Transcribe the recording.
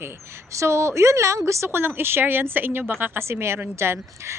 So, yun lang. Gusto ko lang i-share yan sa inyo. Baka kasi meron dyan.